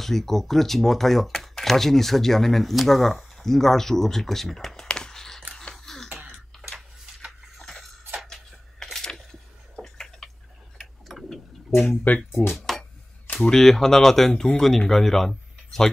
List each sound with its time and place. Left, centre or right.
0.0 s speech: centre
4.8 s a sound: centre
10.8 s clock: centre
12.1 s speech: left
12.5 s a sound: centre
13.4 s speech: centre